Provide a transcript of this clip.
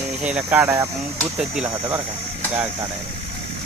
ह्याला काढाय आपण गुतत दिला होता बरं का, गाळ काढायला.